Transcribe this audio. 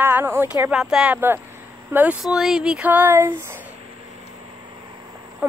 I don't really care about that, but mostly because, oh